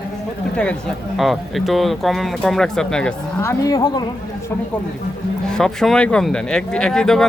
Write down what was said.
70 টাকা দিচ্ছি। ও, একটু কম কম রাখছে আপনার কাছে। আমি সকল সময় কম দিই। সব সময় কম দেন, একই দোকান।